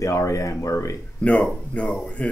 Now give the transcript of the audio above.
The RAM, were we? No, no.